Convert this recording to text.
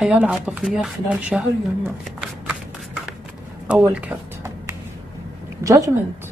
الحياة العاطفية خلال شهر يونيو. أول كرت Judgment.